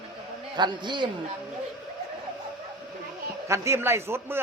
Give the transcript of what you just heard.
คันทีมไลฟ์สดมือ